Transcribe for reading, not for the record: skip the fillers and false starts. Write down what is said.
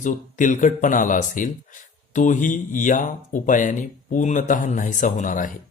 जो तेलकटपणा आला असेल तोही या उपायाने पूर्णतः नाहीसा होणार आहे.